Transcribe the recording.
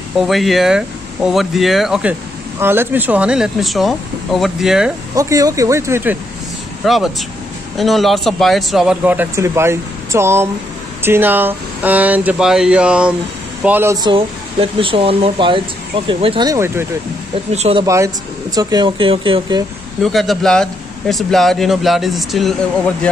Over here, over there. Okay, let me show, honey, let me show. Over there. Okay, wait, wait, wait. Robert, you know, lots of bites Robert got actually by Tom, Tina, and by Paul also. Let me show one more bite. Okay, wait, honey, wait, wait, wait. Let me show the bites. It's okay. Look at the blood. It's blood, you know, blood is still over there.